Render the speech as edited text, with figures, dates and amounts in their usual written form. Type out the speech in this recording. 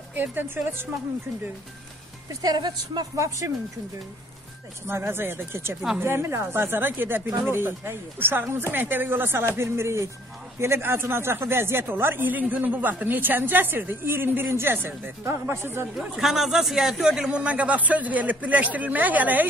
Evdən çölə çıxmaq mümkün deyil. Bir tərəfə çıxmaq vəbşə mümkün deyil. Mağazaya da keçə bilmirik, bazara gedə bilmirik, uşağımızı məktəbə yola sala bilmirik. Belə bir acınacaqlı vəziyyət olar. İlin günü bu vaxtı neçənci əsrdir? 21-ci əsrdir. Dağ başı zad deyil ki. Kanalizasiyaya 4 il bundan qabaq söz verilib birləşdirilməyə hələ.